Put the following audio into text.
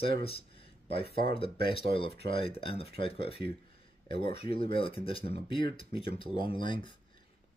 Service. By far the best oil I've tried, and I've tried quite a few. It works really well at conditioning my beard, medium to long length.